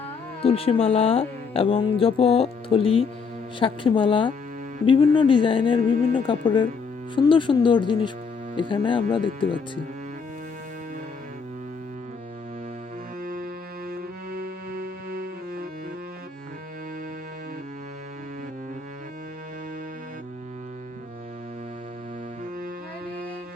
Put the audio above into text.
তুলসীমালা এবং জপথলি, সাক্ষীমালা, বিভিন্ন ডিজাইনের বিভিন্ন কাপড়ের সুন্দর সুন্দর জিনিস এখানে আমরা দেখতে পাচ্ছি।